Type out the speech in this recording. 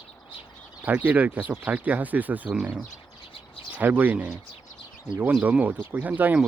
밝기를 계속 밝게 할 수 있어서 좋네요. 잘 보이네요. 요건 너무 어둡고 현장의.